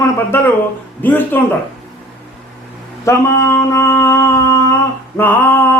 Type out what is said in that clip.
మన పెద్దలు దీవిస్తూ ఉంటారు. తమానా నా.